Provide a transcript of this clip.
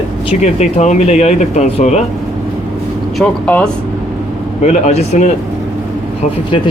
Çiğ köfteyi tamamıyla yaydıktan sonra çok az böyle acısını hafifletecek.